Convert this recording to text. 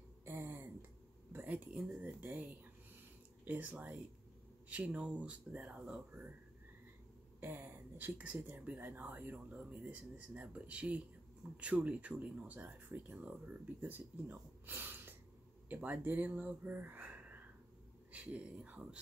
But at the end of the day, it's like she knows that I love her. And she could sit there and be like, no, you don't love me, this and this and that. But she truly, truly knows that I freaking love her. Because, you know, if I didn't love her, shit, you know what I'm